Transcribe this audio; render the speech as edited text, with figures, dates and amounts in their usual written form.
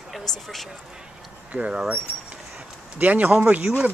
It was the for sure. Good, all right. Daniel Holmberg, you would have